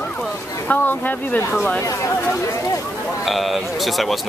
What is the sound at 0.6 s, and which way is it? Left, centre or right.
Speech, left.